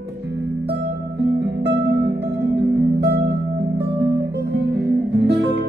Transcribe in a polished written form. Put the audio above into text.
(no speech)